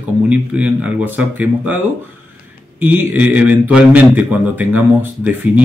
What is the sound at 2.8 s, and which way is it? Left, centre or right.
Speech, centre.